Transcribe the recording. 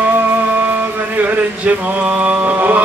അനുകരിച്ചുമോ.